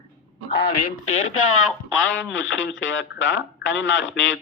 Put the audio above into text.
మేము పేరుగా ముస్లిమ్సే అక్కడ. కానీ నా స్నేహితులు.